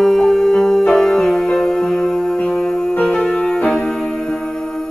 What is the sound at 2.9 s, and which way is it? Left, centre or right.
Music, left.